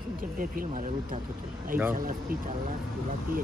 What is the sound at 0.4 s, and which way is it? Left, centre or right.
Speech, right.